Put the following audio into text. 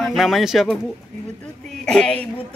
Namanya siapa, Bu? Ibu Tuti. Ibu.